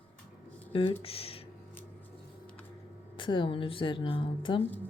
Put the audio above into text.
3, tığımın üzerine aldım.